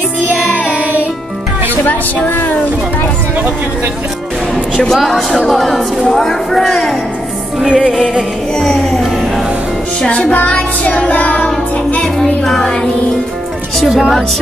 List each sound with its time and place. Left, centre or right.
0.7 s music: right
2.2 s speech: left
4.9 s speech: centre
7.6 s music: centre
8.5 s speech: centre
10.0 s child singing: left
12.2 s speech: centre
13.7 s speech: centre